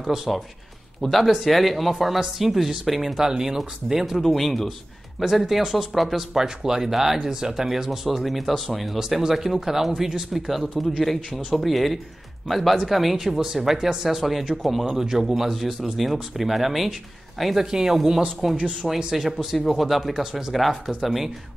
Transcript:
Microsoft. O WSL é uma forma simples de experimentar Linux dentro do Windows, mas ele tem as suas próprias particularidades, até mesmo as suas limitações. Nós temos aqui no canal um vídeo explicando tudo direitinho sobre ele, mas basicamente você vai ter acesso à linha de comando de algumas distros Linux primariamente, ainda que em algumas condições seja possível rodar aplicações gráficas também.